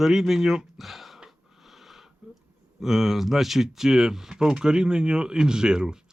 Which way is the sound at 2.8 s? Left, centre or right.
Centre.